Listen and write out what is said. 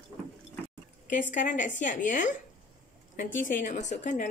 Okey, sekarang dah siap ya. Nanti saya nak masukkan dalam.